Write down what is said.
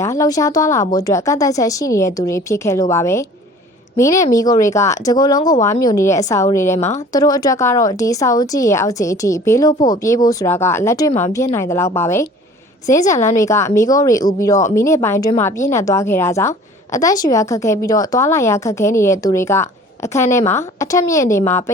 လှုပ်ရှားသွားလာဖို့အတွက်ကန့်သက်ချက်ရှိနေတဲ့သူတွေဖြစ်ခဲ့လို့ပါပဲ။မီးနဲ့မီးခိုးတွေကတကိုယ်လုံးကိုဝါးမျိုနေတဲ့အဆောက်အအုံတွေထဲမှာသူတို့အတွက်ကတော့ဒီအဆောက်အအုံကြီးရဲ့အောက်ခြေအထိဘေးလွတ်ဖို့ပြေးဖို့ဆိုတာကလက်တွေ့မှာမဖြစ်နိုင်သလောက်ပါပဲ။စင်္ကြံလမ်းတွေကမီးခိုးတွေဥပြီးတော့မိနစ်ပိုင်းအတွင်းမှာပြည့်နှက်သွားခဲ့တာကြောင့်အသက်ရှူရခက်ခဲပြီးတော့သွားလာရခက်ခဲနေတဲ့သူတွေကအခန်းထဲမှာအထက်မြင့်တွေမှာပိ